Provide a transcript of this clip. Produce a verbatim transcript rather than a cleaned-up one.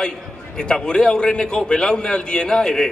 Bai, eta gure aurreneko belaunaldiena ere.